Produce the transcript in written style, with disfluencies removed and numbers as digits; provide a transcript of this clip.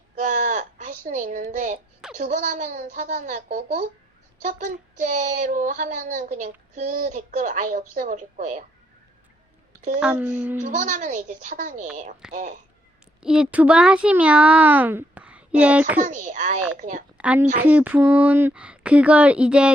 할 수는 있는데 두 번 하면은 차단할 거고 첫 번째로 하면은 그냥 그 댓글을 아예 없애버릴 거예요. 두 번 하면 이제 차단이에요. 예. 이제 두 번 하시면 네, 이제 그 차단이에요. 아예 그냥 아니 그 분 그걸 이제.